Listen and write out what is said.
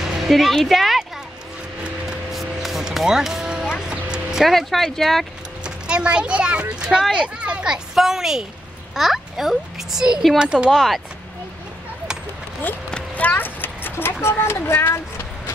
Did he eat that? Want some more? Yeah. Go ahead, try it, Jack. And my dad. Try it. Phony. Huh? Oh. He wants a lot. Can I throw it on the ground?